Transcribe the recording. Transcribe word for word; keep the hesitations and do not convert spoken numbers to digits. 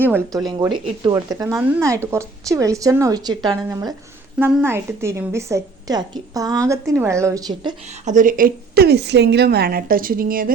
വെളുത്തുള്ളിയും കൂടി ഇട്ട് കൊടുത്തിട്ട് നന്നായിട്ട് കുറച്ച് വെളിച്ചെണ്ണ ഒഴിച്ചിട്ടാണ് നമ്മൾ നന്നായിട്ട് തിരുമ്പി സെറ്റാക്കി പാകത്തിന് വെള്ളം ഒഴിച്ചിട്ട് അതൊരു എട്ട് വിസിലെങ്കിലും വേണം കേട്ടോ ചുരുങ്ങിയത്.